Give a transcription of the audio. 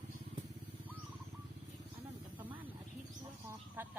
อันนั้นก็ประมาณอาทิตย์กว่า ผักก